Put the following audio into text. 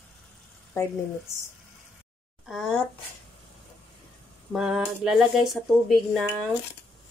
5 minutes. At maglalagay sa tubig ng